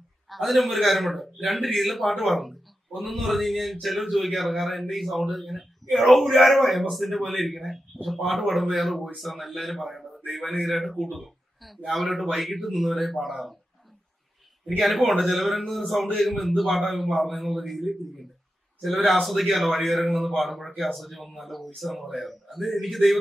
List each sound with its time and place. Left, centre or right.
0.3 s a man's voice: centre
14.8 s a man's voice: centre